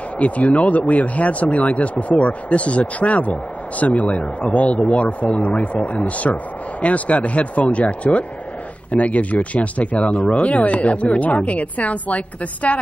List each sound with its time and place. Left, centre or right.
0.2 s a woman's voice: left